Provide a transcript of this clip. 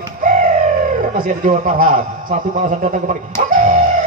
Masih ada Jawar Farhan. Satu balasan datang kembali.